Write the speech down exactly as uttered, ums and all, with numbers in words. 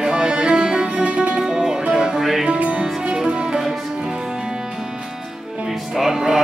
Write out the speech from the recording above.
I weep for your grace in my skin. We start.